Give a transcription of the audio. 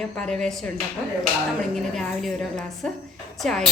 പരവേശമുണ്ട്. അപ്പോൾ നമ്മളിങ്ങനെ രാവിലെ ഓരോ ഗ്ലാസ് ചായ.